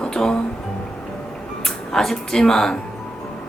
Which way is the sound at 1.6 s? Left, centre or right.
Centre.